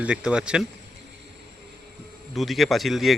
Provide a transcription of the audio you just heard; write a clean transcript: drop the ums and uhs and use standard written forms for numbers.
দেখতে পাচ্ছেন, দুদিকে পাঁচিল দিয়ে।